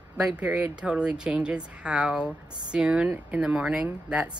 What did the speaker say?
My period totally changes how soon in the morning that